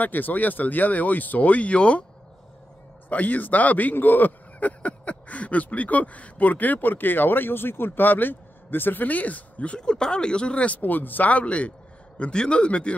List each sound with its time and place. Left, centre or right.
0.0 s speech: left
3.1 s speech: left
9.8 s speech: centre
10.8 s speech: left